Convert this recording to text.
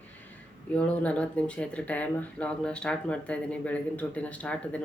7:40 ನಿಮಿಷ ಐತ್ರಿ ಟೈಮ್. ವ್ಲಾಗ್ನ ಸ್ಟಾರ್ಟ್ ಮಾಡ್ತಾಯಿದ್ದೀನಿ. ಬೆಳಗಿನ ರೊಟೀನ ಸ್ಟಾರ್ಟ್ ಅದೇ.